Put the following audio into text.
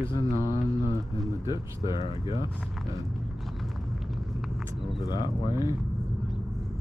In the ditch there, I guess, and over that way.